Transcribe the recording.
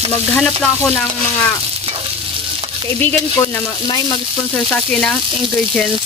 Maghanap lang ako ng mga kaibigan ko na may mag-sponsor sa akin ng ingredients.